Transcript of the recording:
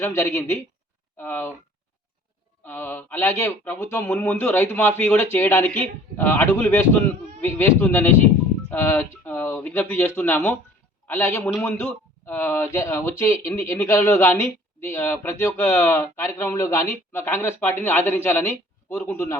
జరిగింది. అలాగే ప్రభుత్వం మున్ముందు రైతు మాఫీ కూడా చేయడానికి అడుగులు వేస్తుందనేసి విజ్ఞప్తి చేస్తున్నాము. అలాగే మున్ముందు వచ్చే ఎన్నికలలో కానీ ప్రతి ఒక్క కార్యక్రమంలో కానీ మా కాంగ్రెస్ పార్టీని ఆదరించాలని కోరుకుంటున్నాము.